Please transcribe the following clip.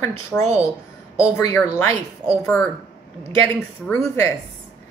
Control over your life, over getting through this.